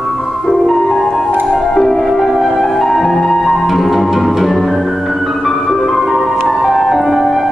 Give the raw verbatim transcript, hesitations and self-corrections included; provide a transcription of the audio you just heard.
(no speech)